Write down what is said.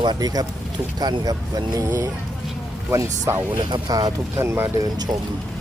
วัสดีครับทุกท่านครับวันนี้ วันเสาร์นะครับพาทุกท่านมาเดินชม